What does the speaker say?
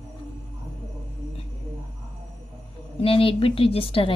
In an 8-bit register.